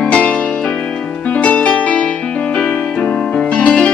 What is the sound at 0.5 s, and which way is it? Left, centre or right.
Music, centre.